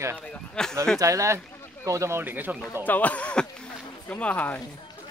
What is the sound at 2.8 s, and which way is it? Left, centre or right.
Speech, left.